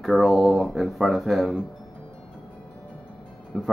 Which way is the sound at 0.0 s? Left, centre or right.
Centre.